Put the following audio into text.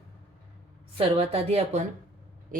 सर्वात आधी आपण